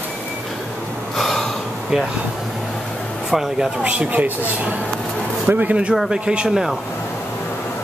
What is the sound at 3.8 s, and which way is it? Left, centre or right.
Speech, right.